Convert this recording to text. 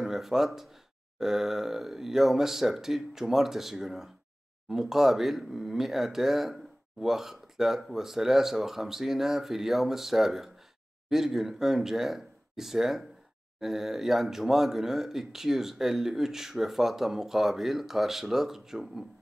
Vefat yevme sebti, cumartesi günü. Mukabil mi'ete ve selase ve hamsine fil yevmi sabik. Bir gün önce ise yani cuma günü 253 vefata mukabil karşılık.